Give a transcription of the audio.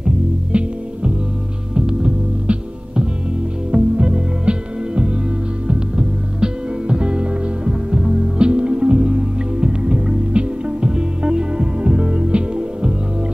(no speech)